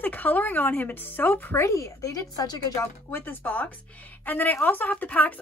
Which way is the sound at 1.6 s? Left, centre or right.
Left.